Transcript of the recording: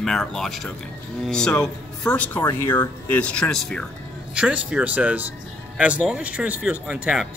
Marit Lage token. So, first card here is Trinisphere. Trinisphere says, as long as Trinisphere is untapped,